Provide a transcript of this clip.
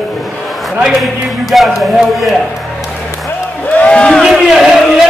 And I gotta give you guys a hell yeah. Hell yeah! You give me a hell yeah?